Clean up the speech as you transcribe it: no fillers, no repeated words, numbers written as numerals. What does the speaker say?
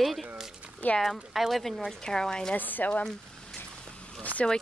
Yeah, I live in North Carolina, so I